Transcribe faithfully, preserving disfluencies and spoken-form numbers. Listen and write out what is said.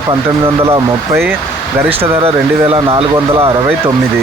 పంతొమ్మిది వందల ముప్పై, గరిష్ట ధర రెండు వేల నాలుగు వందల అరవై తొమ్మిది.